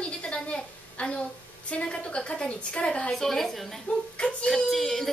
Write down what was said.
に出たらね、背中とか肩に力が入ってね、そうですよね。もうカチーン。